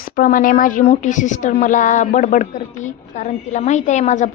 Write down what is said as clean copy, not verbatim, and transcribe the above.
प्रमाणे माझी मोठी सिस्टर मला बडबड करती, कारण तिला माहीत आहे माझा.